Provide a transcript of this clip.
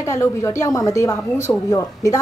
ကလုပ်ပြီးတော့ တယောက်မှမသေးပါဘူးဆိုပြီးတော့ မိသား